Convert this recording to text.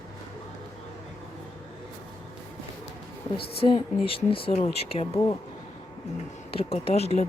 Ось це нічні сорочки або трикотаж для.